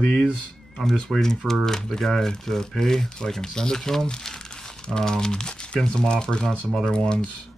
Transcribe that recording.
These, I'm just waiting for the guy to pay so I can send it to him. Getting some offers on some other ones.